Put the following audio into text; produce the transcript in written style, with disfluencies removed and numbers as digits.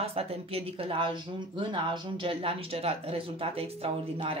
Asta te împiedică în a ajunge la niște rezultate extraordinare.